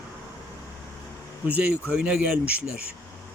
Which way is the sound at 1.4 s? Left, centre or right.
Centre.